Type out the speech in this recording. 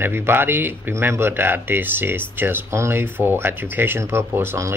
Everybody, remember that this is just only for education purpose only.